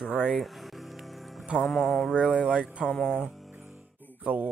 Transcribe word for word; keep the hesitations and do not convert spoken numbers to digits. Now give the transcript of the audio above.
Great. Pummel, really like Pummel. The